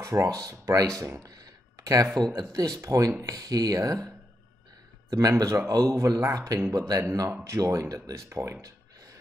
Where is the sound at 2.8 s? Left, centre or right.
Right.